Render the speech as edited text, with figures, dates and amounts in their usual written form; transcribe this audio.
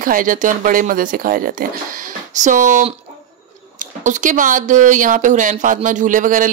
खाए जाते हैं और बड़े मज़े से खाए जाते हैं। सो उसके बाद यहाँ पे हुरैन फातिमा झूले वगैरह।